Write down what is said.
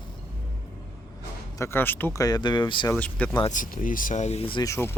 Така штука, я дивився лише 15-ї серії. Зайшов.